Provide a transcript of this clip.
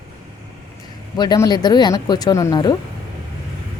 బొడ్డమ్మలు ఇద్దరు వెనక్కి కూర్చొని ఉన్నారు.